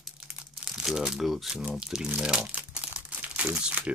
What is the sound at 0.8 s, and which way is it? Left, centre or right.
Speech, centre.